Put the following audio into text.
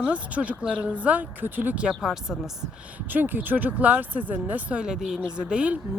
Çocuklarınıza kötülük yaparsınız. Çünkü çocuklar sizin ne söylediğinizi değil,